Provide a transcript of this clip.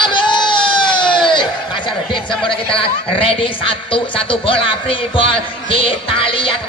Masih ada tim sempurna, kita lihat ready, satu bola free ball, kita lihat.